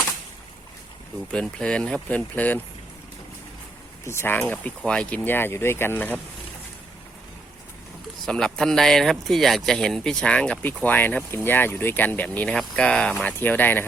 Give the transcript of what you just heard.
ดูเพลินๆครับเพลินๆพี่ช้างกับพี่ควายกินหญ้าอยู่ด้วยกันนะครับ สำหรับท่านใดนะครับที่อยากจะเห็นพี่ช้างกับพี่ควายนะครับ กินหญ้าอยู่ด้วยกันแบบนี้นะครับ ก็มาเที่ยวได้นะครับ